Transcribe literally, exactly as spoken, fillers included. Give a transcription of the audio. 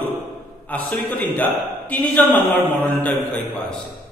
আশ্ববিক্য তিনিটা তিনিজন মানুহৰ মৰণীয়তাৰ বিষয়ে কোৱা হৈছে।